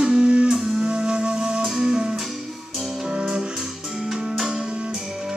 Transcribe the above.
(no speech)